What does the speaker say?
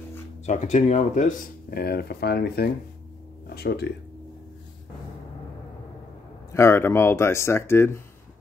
So I'll continue on with this, and if I find anything, I'll show it to you. All right, I'm all dissected.